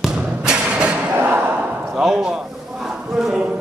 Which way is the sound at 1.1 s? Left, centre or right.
Right.